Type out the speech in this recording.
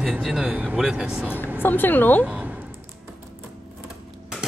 된 지는 오래됐어. Something wrong? 어.